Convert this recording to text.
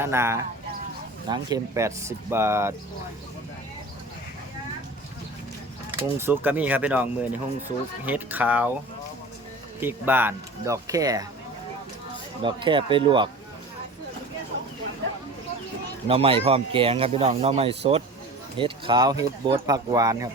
หนา หนังเค็ม 80 บาท หุ่งสุกก็มีครับพี่น้อง มื้อนี้หุ่งสุก เห็ดขาว พริกบ้าน ดอกแค ดอกแคไปลวก หน่อไม้พร้อมแกงครับพี่น้อง หน่อไม้สด เห็ดขาว เห็ดบด ผักหวานครับ